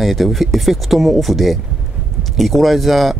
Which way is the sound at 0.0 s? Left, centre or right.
Centre.